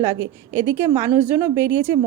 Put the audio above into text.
লাগে। এদিকে মানুষজনও বেরিয়েছে।